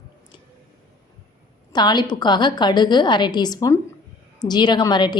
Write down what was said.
தாளிப்புக்காக கடுகு அரை டீஸ்பூன், ஜீரகம் அரை.